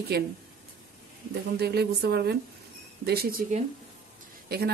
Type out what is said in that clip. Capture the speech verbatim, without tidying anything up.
Chicken দেখুন, দেখলেই বুঝতে পারবেন দেশি চিকেন। এখানে।